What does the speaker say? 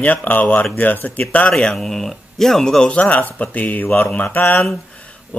Warga sekitar yang ya membuka usaha seperti warung makan,